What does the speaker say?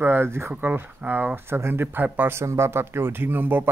যিসকল 75% বা তাতকৈ অধিক নম্বৰ।